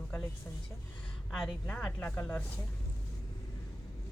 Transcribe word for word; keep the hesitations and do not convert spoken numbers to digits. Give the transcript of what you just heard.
Collection છે. આ રીતના આટલા કલર છે.